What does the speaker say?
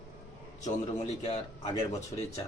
চন্দ্রমল্লিকার আগের বছরের চারা।